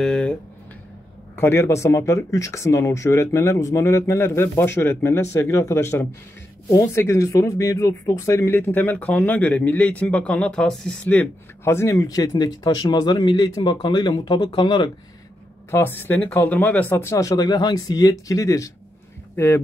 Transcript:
Kariyer basamakları 3 kısımdan oluşuyor. Öğretmenler, uzman öğretmenler ve baş öğretmenler sevgili arkadaşlarım. 18. sorumuz 1739 sayılı Milli Eğitim Temel Kanunu'na göre Milli Eğitim Bakanlığı tahsisli hazine mülkiyetindeki taşınmazların Milli Eğitim Bakanlığı ile mutabık kalınarak tahsislerini kaldırma ve satışın aşağıdakiler hangisi yetkilidir?